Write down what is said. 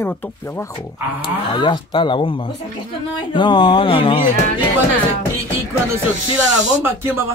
Tope abajo. Allá está la bomba. O sea que esto no es lo No, no, no. Y cuando se oxida la bomba, ¿quién va a